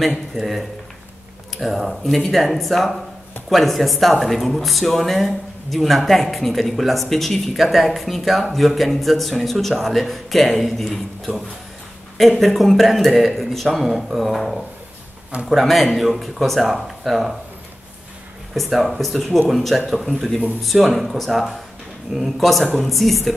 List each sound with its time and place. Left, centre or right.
0.3 s speech: centre
18.5 s speech: centre